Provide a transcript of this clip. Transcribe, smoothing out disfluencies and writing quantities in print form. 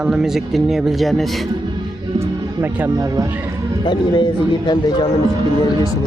Canlı müzik dinleyebileceğiniz mekanlar var. Hem yemeğinizi yiyip hem de canlı müzik dinleyebilirsiniz.